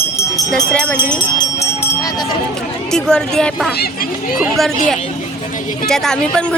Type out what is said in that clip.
दसऱ्यामध्ये किती गर्दी आहे पहा, खूप गर्दी आहे. त्याच्यात आम्ही पण.